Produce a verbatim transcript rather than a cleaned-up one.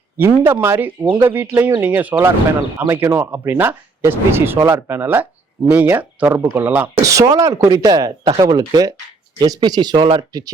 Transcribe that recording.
இந்த மாதிரி உங்க வீட்லயும் நீங்க சோலார் பேனல் அமைக்கணும் அப்படின்னா எஸ்பிசி சோலார் பேனலை நீங்க தொடர்பு கொள்ளலாம். சோலார் குறித்த தகவலுக்கு எஸ்பிசி சோலார் Trichy.